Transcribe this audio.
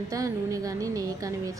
నూనె కానీ నెయ్యి కానీ వేసి.